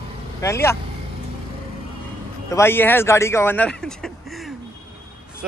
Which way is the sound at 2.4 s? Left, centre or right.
Centre.